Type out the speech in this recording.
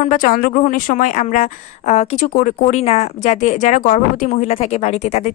বা চন্দ্রগ্রহণের সময় আমরা কিছু করি না। যারা গর্ভবতী মহিলা থাকে বাড়িতে তাদের।